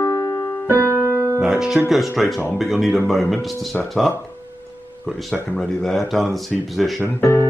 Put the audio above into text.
Now it should go straight on, but you'll need a moment just to set up. Got your second ready there, down in the C position.